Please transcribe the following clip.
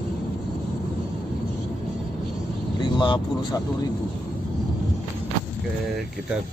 51.000. Oke, kita